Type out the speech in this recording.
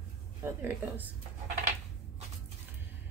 Oh, there it goes.